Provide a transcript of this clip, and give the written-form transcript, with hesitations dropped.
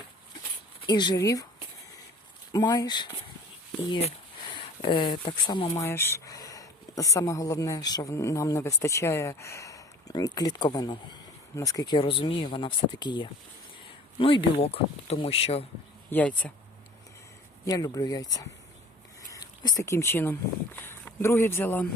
І жирів маєш, і так само маєш, саме головне, що нам не вистачає клітковину. Наскільки я розумію, вона все-таки є. Ну і білок, тому що яйця. Я люблю яйця. Ось таким чином. Другий взяла.